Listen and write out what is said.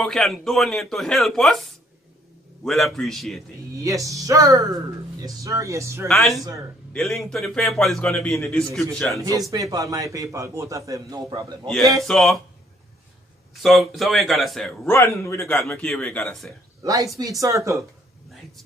Can donate to help us, we'll appreciate it. Yes, sir. Yes, sir. Yes, sir. And yes, sir. The link to the PayPal is going to be in the description. His PayPal, my PayPal, both of them, no problem. Okay? Yeah, so we gotta say, run with the God, make hear what you gotta say. Lightspeed Circle.